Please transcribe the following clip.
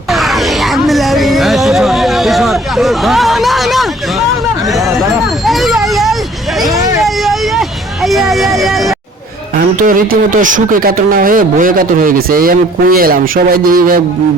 আমি তো রীতিমতো সুখে কাতর না হয়ে ভয়ে কাতর হয়ে গেছে। এই আমি কই এলাম, সবাই দিয়ে।